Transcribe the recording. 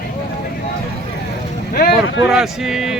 भरपूर अशी.